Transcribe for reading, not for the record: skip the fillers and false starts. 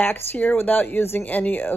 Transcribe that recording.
Here without using any of